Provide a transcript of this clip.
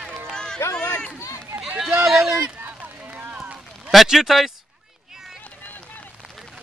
Go, Lex. Good job, Evan. That's you, Tice.